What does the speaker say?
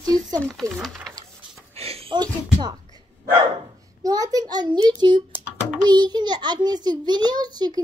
Do something. Or TikTok. No, I think on YouTube I can just do videos. You can.